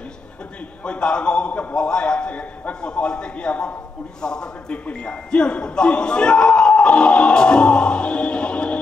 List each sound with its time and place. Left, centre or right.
0.8 s speech: centre